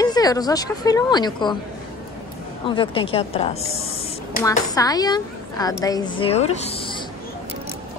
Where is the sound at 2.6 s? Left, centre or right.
Centre.